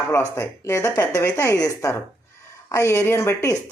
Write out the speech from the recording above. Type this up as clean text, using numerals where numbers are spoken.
వస్తాయి, లేదా పెద్దవైతే 5 ఇస్తారు. ఆ ఏరియాని బట్టి ఇస్తారు.